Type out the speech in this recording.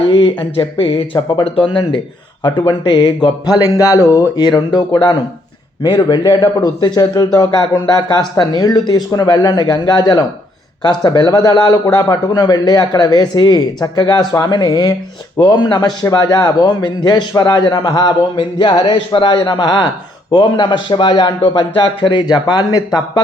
అని చెప్పి చెప్పబడుతోందండి. అటువంటి గొప్ప లింగాలు ఈ రెండు కూడాను. మీరు వెళ్ళేటప్పుడు ఉత్తి చేతులతో కాకుండా కాస్త నీళ్లు తీసుకుని వెళ్ళండి, గంగాజలం, కాస్త బిల్వదళాలు కూడా పట్టుకుని వెళ్ళి అక్కడ వేసి చక్కగా స్వామిని ఓం నమః శివాయ, ఓం వింధ్యేశ్వరాయ నమః, ఓం వింధ్యహరేశ్వరాయ నమః, ఓం నమః శివాయ అంటూ పంచాక్షరి జపాన్ని తప్ప.